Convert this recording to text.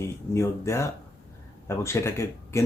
নিয়োগ দেয়া এবং সেটাকে।